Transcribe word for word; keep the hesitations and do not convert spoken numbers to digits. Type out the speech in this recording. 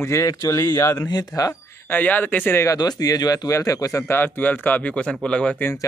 मुझे एक्चुअली याद नहीं था, याद कैसे रहेगा दोस्त। ये जो है ट्वेल्थ का क्वेश्चन था और ट्वेल्थ का अभी क्वेश्चन को लगभग तीन चार।